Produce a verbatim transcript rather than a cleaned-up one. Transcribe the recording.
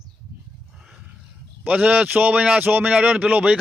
પછી સો મહિના સો મહિના રહ્યો ને પેલો ભાઈ.